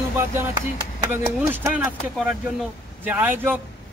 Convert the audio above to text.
ধন্যবাদ জানাচ্ছি। এবং এই অনুষ্ঠান আজকে করার জন্য যে আয়োজক